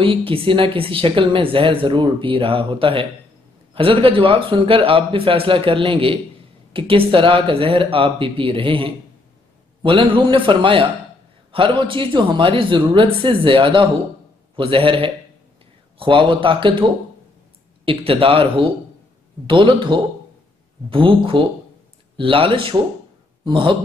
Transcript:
किसी न किसी शक्ल में जहर ज़रूर पी रहा होता है। हज़रत का जवाब सुनकर आप भी फ़ैसला कर लेंगे कि किस तरह का जहर आप भी पी रहे हैं। मौलाना रूम ने फरमाया, हर वो चीज़ जो हमारी ज़रूरत से ज़्यादा हो वो जहर है, ख्वाह वो ताकत हो, इक़्तिदार हो, दौलत हो, भूख हो, लालच हो, मोहब्बत।